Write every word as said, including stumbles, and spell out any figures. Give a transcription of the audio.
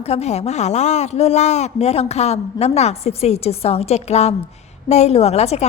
คำแหงมหาราชรุ่นแรก เนื้อทองคำน้ำหนัก สิบสี่จุดสองเจ็ด กรัม ในหลวงรัชกาล